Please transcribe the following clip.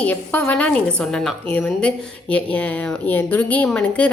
எப்போ வேணால் நீங்கள் சொல்லலாம். இது வந்து துர்கை அம்மனுக்கு.